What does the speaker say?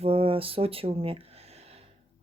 В соціумі.